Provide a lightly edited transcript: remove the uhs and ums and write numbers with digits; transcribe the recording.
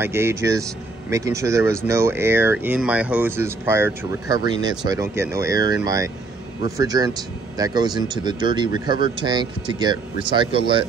My gauges, making sure there was no air in my hoses prior to recovering it so I don't get no air in my refrigerant that goes into the dirty recovered tank to get recycled.